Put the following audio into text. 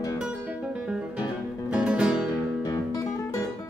(no speech)